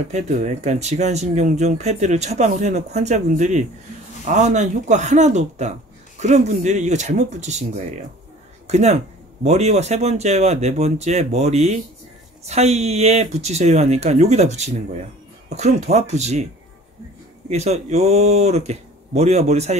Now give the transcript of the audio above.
패드, 그러니까 지간신경종 패드를 처방을 해놓고 환자분들이 아, 난 효과 하나도 없다, 그런 분들이 이거 잘못 붙이신 거예요. 그냥 머리와 세 번째와 네 번째 머리 사이에 붙이세요 하니까 여기다 붙이는 거예요. 그럼 더 아프지. 그래서 요렇게 머리와 머리 사이에.